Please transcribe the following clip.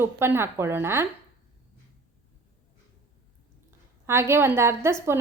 ಉಪ್ಪನ್ನು ಹಾಕ್ಕೊಳ್ಳೋಣ. ಹಾಗೆ ಒಂದು ಅರ್ಧ ಸ್ಪೂನ್.